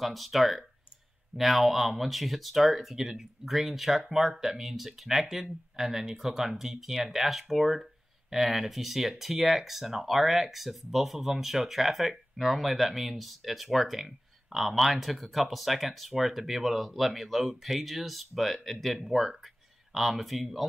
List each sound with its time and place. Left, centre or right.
0.0 s speech: centre